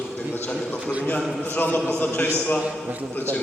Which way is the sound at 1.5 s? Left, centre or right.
Left.